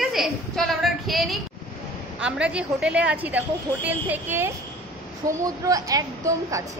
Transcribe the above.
ঠিক আছে, চল আমরা খেয়ে নিই। আমরা যে হোটেলে আছি দেখো, হোটেল থেকে সমুদ্র একদম কাছে।